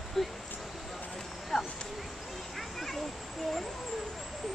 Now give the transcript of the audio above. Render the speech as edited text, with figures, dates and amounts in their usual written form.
Ja.